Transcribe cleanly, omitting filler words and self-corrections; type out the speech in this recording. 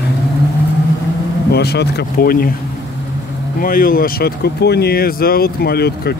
Лошадка пони. Мою лошадку пони зовут Малютка.